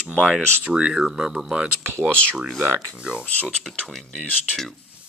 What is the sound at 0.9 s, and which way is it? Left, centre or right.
Speech, centre.